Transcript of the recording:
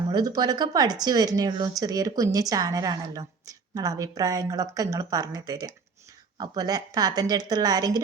നമ്മളിതുപോലൊക്കെ പഠിച്ചു വരുന്നേ ഉള്ളൂ. ചെറിയൊരു കുഞ്ഞു ചാനലാണല്ലോ. നിങ്ങളെ അഭിപ്രായങ്ങളൊക്കെ നിങ്ങൾ പറഞ്ഞു തരിക. അതുപോലെ താത്തന്റെ അടുത്തുള്ള ആരെങ്കിലും.